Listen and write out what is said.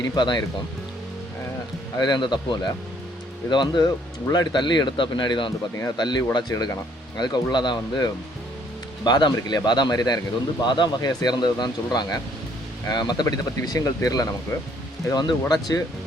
இனிப்பாக தான் இருக்கும். அதில் எந்த தப்பும் இல்லை. இதை வந்து உள்ளாடி தள்ளி எடுத்த பின்னாடி தான் வந்து பார்த்திங்கன்னா தள்ளி உடச்சி எடுக்கணும். அதுக்கு உள்ளே தான் வந்து பாதாம் இருக்கு இல்லையா, பாதாம் மாதிரி தான் இருக்குது. இது வந்து பாதாம் வகையை சேர்ந்தது தான் சொல்கிறாங்க. மற்றபடி இதை பற்றி விஷயங்கள் தெரில நமக்கு. இதை வந்து உடச்சி.